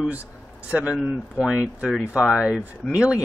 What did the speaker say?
7.35 million.